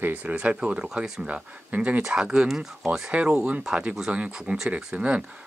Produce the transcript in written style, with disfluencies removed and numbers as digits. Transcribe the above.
베이스를 살펴보도록 하겠습니다. 굉장히 작은 새로운 바디 구성인 907X는